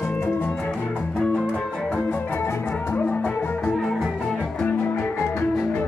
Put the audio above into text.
(no speech)